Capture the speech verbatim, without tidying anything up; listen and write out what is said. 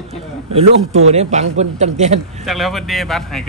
ลงตัวเนี่ยปังเพิ่นตั้งแต่ จากแล้วเพิ่นเดบัตรให้